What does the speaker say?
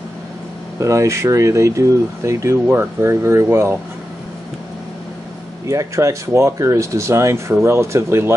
But I assure you, they do work very, very well. The Yaktrax Walker is designed for relatively